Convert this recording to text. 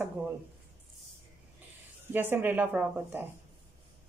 गोल, जैसे umbrella frock होता है।